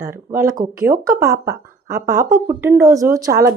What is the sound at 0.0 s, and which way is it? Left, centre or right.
Speech, centre.